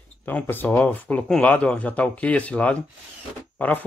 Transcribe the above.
Então, pessoal, ó, colocou um lado, ó, já tá ok esse lado.